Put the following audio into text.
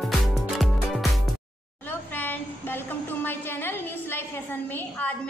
Hello friends, welcome to my channel new Silai fashion में आज मैं।